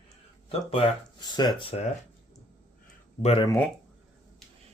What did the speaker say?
Тепер все це беремо.